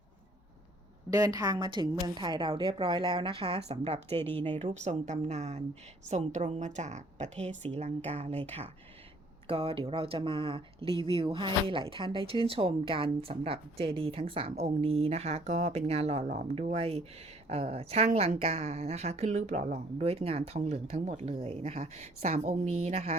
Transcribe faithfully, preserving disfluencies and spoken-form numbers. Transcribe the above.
เดินทางมาถึงเมืองไทยเราเรียบร้อยแล้วนะคะสำหรับเจดีย์ในรูปทรงตำนาน ส่งตรงมาจากประเทศศรีลังกาเลยค่ะ ก็เดี๋ยวเราจะมารีวิวให้หลายท่านได้ชื่นชมกันสำหรับเจดีย์ทั้ง สาม องค์นี้นะคะ ก็เป็นงานหล่อหลอมด้วย ช่างลังกานะคะ ขึ้นรูปหล่อหลอมด้วยงานทองเหลืองทั้งหมดเลยนะคะสามองค์นี้นะคะ